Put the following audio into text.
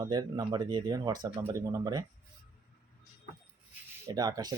আমাদের নাম্বারে দিয়ে দিবেন, WhatsApp number, imo নাম্বারে। এটা আকাশের।